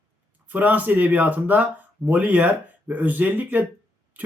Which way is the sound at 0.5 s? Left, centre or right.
Right.